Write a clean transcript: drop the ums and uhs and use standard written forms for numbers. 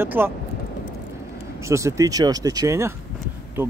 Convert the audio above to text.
Što se tiče oštećenja, to